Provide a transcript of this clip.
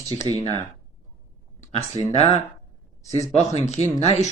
Kiçikliyinə. Əslində siz baxın ki, nə iş.